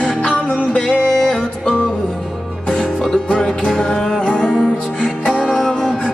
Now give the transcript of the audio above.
I'm in bed, oh, for the breaking heart, and I'm.